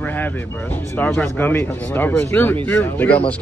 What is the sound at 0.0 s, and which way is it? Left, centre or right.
Speech, centre.